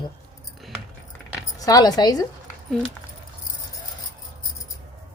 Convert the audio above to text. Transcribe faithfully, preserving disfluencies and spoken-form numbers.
చాలా సైజు.